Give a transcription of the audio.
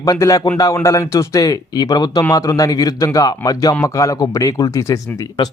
ఇబ్బంది లేకుండా ఉండాలని చూస్తే ఈ ప్రభుత్వం మాత్రం దాని విరుద్ధంగా మద్యం అమ్మకాలకు బ్రేకులు తీసేసింది.